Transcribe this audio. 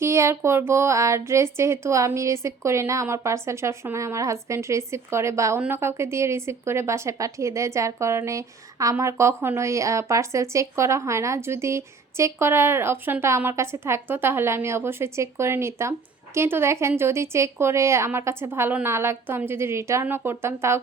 কি আর করব? আর ড্রেস যেহেতু আমি রিসিভ করি না, আমার পার্সেল সবসময় আমার হাজব্যান্ড রিসিভ করে বা অন্য কাউকে দিয়ে রিসিভ করে বাসায় পাঠিয়ে দেয়, যার কারণে আমার কখনোই পার্সেল চেক করা হয় না। যদি চেক করার অপশনটা আমার কাছে থাকতো তাহলে আমি অবশ্যই চেক করে নিতাম। কিন্তু দেখেন, যদি চেক করে আমার কাছে ভালো না লাগতো, আমি যদি রিটার্নও করতাম তাও।